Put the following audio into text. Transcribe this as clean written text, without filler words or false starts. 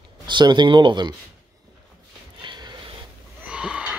Same thing in all of them.